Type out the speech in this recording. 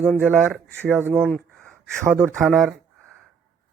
জেলার সিরাজগঞ্জ সদর থানার।